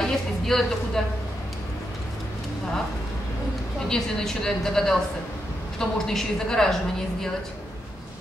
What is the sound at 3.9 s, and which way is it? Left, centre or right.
A woman's voice, centre.